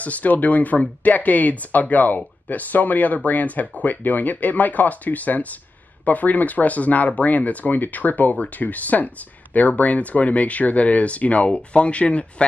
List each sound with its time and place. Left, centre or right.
0.0 s speech: left